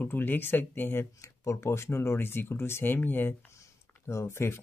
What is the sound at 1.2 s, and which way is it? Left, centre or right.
Speech, left.